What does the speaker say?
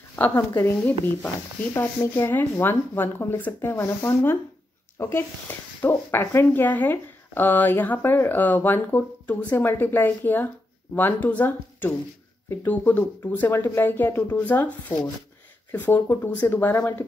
अब हम करेंगे B part. B part में क्या है, 1 1 को हम लिख सकते हैं 1/1। ओके, तो पैटर्न क्या है, यहाँ पर 1 को 2 से मल्टीप्लाई किया, 1 2 ज़ा 2, फिर 2 को 2 से मल्टीप्लाई किया, 2 2 ज़ा 4, फिर 4 को 2 से दोबारा मल्टीप्लाई।